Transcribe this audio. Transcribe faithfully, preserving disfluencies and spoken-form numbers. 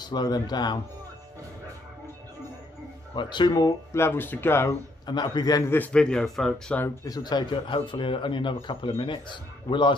Slow them down. Right, two more levels to go, and that'll be the end of this video, folks. So this will take, uh, hopefully only another couple of minutes. Will I